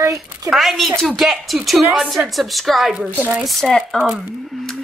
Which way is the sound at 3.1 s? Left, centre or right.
Right.